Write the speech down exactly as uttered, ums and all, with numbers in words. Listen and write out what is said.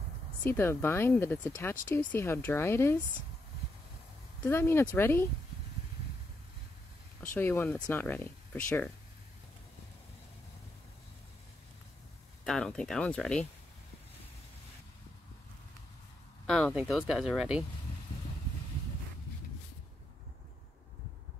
See the vine that it's attached to? See how dry it is? Does that mean it's ready? I'll show you one that's not ready, for sure. I don't think that one's ready. I don't think those guys are ready.